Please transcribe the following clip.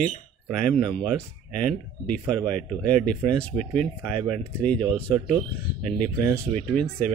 Prime numbers and differ by 2. Here difference between 5 and 3 is also 2, and difference between 7